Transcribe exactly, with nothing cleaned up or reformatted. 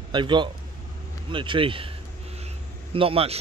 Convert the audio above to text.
They've got literally not much.